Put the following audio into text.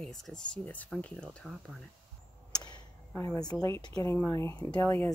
Because you see this funky little top on it. I was late getting my Dahlia